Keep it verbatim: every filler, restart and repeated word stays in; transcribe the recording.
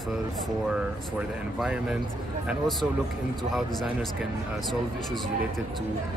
For, for the environment, and also look into how designers can uh, solve issues related to.